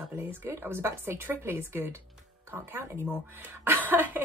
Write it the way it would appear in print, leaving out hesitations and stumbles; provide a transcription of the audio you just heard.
Doubly as good. I was about to say triply as good. Can't count anymore.